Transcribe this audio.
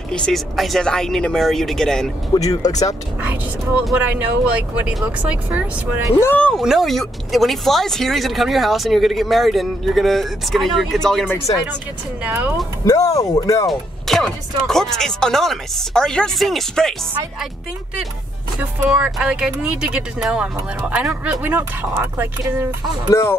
He says, I need to marry you to get in. Would you accept? Well, would I know, like, what he looks like first? Would I know? No, you, when he flies here, he's gonna come to your house and you're gonna get married and it's all gonna make sense. I don't get to know? No, no. Kaylin, Corpse is anonymous. All right, you're not seeing his face. I think that before, I need to get to know him a little. I don't really, we don't talk, like, he doesn't even follow me. No,